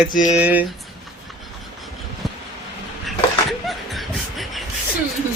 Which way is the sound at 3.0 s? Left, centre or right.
Centre.